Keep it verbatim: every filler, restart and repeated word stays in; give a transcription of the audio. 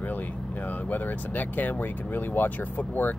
Really, you know, whether it's a net cam where you can really watch your footwork.